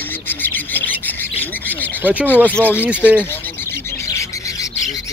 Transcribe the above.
Почем у вас волнистые?